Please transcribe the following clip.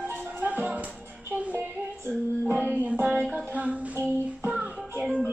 这女子泪眼在高堂，一拜天地。